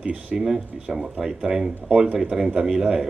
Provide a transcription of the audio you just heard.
Altissime, diciamo tra i 30, oltre i 30.000 euro.